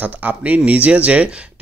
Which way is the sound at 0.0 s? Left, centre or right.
Right.